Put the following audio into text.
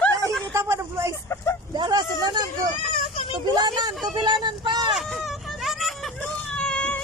Ay, tama na blue eyes. Dara, sulanan ko. Tubilanan, tubilanan pa.